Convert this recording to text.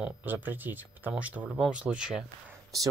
запретить, потому что в любом случае все.